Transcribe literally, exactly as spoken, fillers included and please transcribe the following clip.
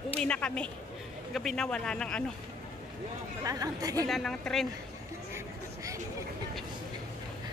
Uwi na kami. Gabi na, wala nang ano. Wala nang train. Wala nang tren.